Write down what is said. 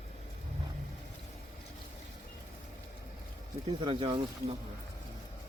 नितीन सरांच्या अंग दाखवा.